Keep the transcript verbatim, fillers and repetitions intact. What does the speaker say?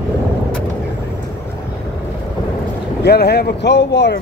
You gotta have a cold water.